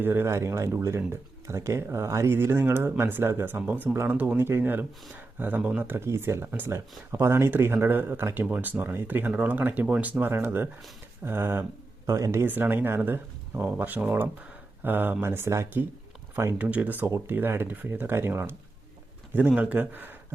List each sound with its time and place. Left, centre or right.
0.0 s speech: right
3.9 s speech: right
12.0 s speech: right
12.5 s speech: right
16.6 s speech: centre
19.7 s speech: right